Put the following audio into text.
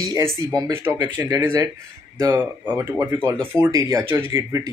BSE, Bombay Stock Exchange, that is at the what we call the fort area, Churchgate, VT.